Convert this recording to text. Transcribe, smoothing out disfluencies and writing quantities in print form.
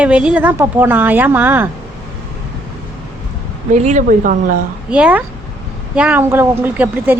வெளியில தான்ப்பா போனான். ஏம்மா? வெளியில போயிருக்காங்களா? ஏன் ஏன் அவங்கள உங்களுக்கு எப்படி தெரியும்?